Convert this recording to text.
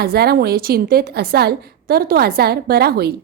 आजारामुळे चिंतेत असाल तर तो आजार बरा होईल.